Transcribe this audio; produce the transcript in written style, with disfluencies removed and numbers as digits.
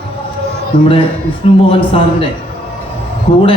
നമ്മുടെ വിഷ്ണു മോഹൻ സാറിന്റെ കൂടെ.